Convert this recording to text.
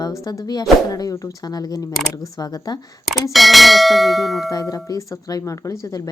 ಭಾವಿಸ್ತಾ ದುವಿ ಆಶಾ ಕನ್ನಡ ಯೂಟ್ಯೂಬ್ ಚಾನಲ್ಗೆ ನಿಮ್ಮೆಲ್ಲರಿಗೂ ಸ್ವಾಗತ. ಫ್ರೆಂಡ್ಸ್, ಯಾರೆಲ್ಲ ಹೊಸ ವೀಡಿಯೋ ನೋಡ್ತಾ ಇದ್ದೀರಾ, ಪ್ಲೀಸ್ ಸಬ್ಸ್ಕ್ರೈಬ್ ಮಾಡ್ಕೊಳ್ಳಿ. ಜೊತೆ.